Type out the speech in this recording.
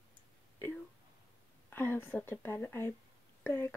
Ew. I have such a bad eye bag.